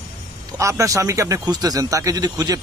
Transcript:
তো আপনার স্বামীকে আপনি খুঁজতেছেন, তাকে যদি খুঁজে